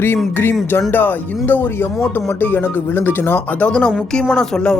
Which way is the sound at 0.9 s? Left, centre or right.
Left.